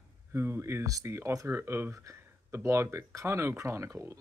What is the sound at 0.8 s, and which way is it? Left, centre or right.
Speech, right.